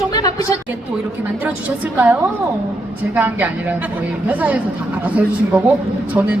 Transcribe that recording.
정말 바쁘셨게 또 이렇게 만들어 주셨을까요? 제가 한 게 아니라 저희 회사에서 다 알아서 해주신 거고 저는.